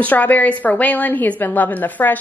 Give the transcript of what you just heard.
Strawberries for Waylon. He's been loving the fresh.